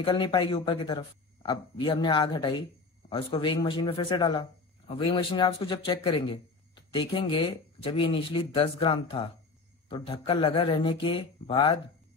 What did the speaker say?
निकल नहीं पाएगी ऊपर की तरफ। अब ये हमने आग हटाई और इसको वेइंग मशीन में फिर से डाला और वेइंग मशीन में आप इसको जब चेक करेंगे तो देखेंगे जब ये इनिशियली 10 ग्राम था तो ढक्कन लगा रहने के बाद।